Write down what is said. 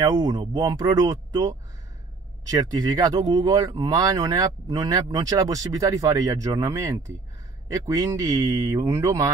A1, buon prodotto, certificato Google, ma non c'è la possibilità di fare gli aggiornamenti e quindi un domani.